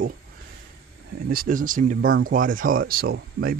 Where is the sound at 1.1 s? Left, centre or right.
Right.